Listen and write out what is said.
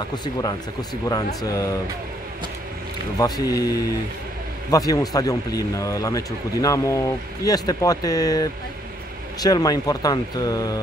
Cu siguranță, cu siguranță va fi un stadion plin la meciul cu Dinamo. Este poate cel mai important.